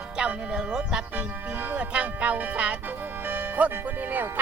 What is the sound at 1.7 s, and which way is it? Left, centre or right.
Music, right.